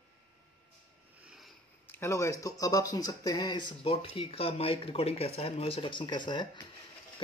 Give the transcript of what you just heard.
Hello guys, तो अब आप सुन सकते हैं इस बोट की का माइक रिकॉर्डिंग कैसा है, नॉइस रिडक्शन कैसा है।